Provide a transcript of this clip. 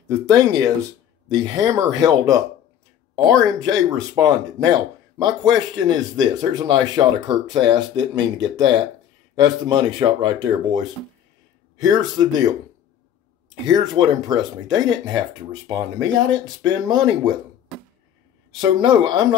The thing is, the hammer held up. RMJ responded. Now, my question is this. There's a nice shot of Kurt's ass. Didn't mean to get that. That's the money shot right there, boys. Here's the deal. Here's what impressed me. They didn't have to respond to me. I didn't spend money with them. So no, I'm